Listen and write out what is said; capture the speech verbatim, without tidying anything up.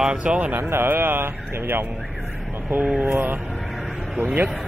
Một số hình ảnh ở vòng vòng khu quận Nhất.